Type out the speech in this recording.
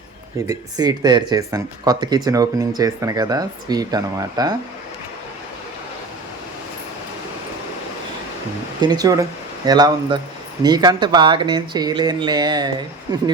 ఇది స్వీట్ తయారు చేస్తాను. కొత్త కిచెన్ ఓపెనింగ్ చేస్తాను కదా, స్వీట్ అనమాట. తిని చూడు ఎలా ఉందో. నీకంటే బాగా నేను చేయలేనులే.